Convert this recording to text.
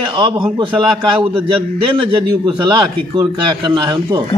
अब हमको सलाह का है, वो तो दे ना जदयू को सलाह कि कौन क्या करना है उनको।